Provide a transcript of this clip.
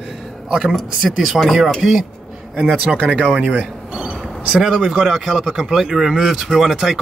I can sit this one here up here, and that's not going to go anywhere. So now that we've got our caliper completely removed, we want to take